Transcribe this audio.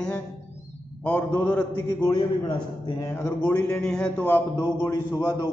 हैं और 2-2 रत्ती की गोलियां भी बना सकते हैं। अगर गोली लेनी है तो आप 2 गोली सुबह, 2।